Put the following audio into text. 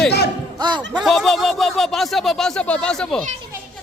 போ போ போ போ போ, பாஸ்டா போ, பாஸ்டா போ, பாஸ்டா போ.